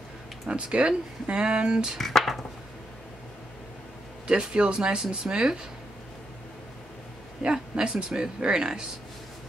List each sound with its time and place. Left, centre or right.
0.5 s speech: right
2.0 s speech: centre
4.3 s speech: right
7.4 s speech: right